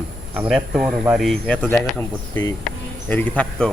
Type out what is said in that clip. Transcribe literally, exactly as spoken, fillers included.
আমার এত বড় বাড়ি, এত জায়গা সম্পত্তি, এর কি থাকতো?